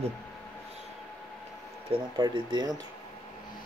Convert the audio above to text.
Até na parte de dentro.